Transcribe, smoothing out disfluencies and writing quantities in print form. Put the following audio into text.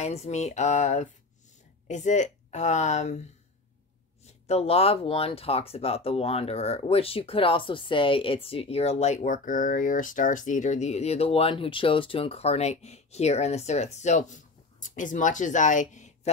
Reminds me of, is it, the Law of One talks about the wanderer, which you could also say it's you're a light worker, you're a starseed, or you're the one who chose to incarnate here on this earth. So as much as I